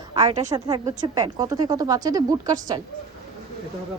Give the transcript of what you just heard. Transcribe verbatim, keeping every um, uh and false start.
আর এটার সাথে থাকবে হচ্ছে প্যান্ট। কত থেকে কত বাচ্চাদের বুট কাট স্টাইল? এটা হবে।